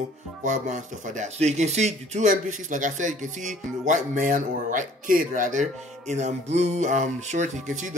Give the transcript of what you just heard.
Volleyball and stuff like that. So you can see the two NPCs, like I said, you can see the white man or white kid rather in blue shorts. You can see